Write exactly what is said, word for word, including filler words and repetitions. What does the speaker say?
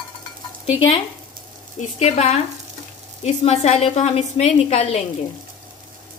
ठीक है। इसके बाद इस मसाले को हम इसमें निकाल लेंगे।